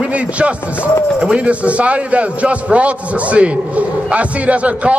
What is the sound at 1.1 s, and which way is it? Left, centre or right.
A man's voice, right.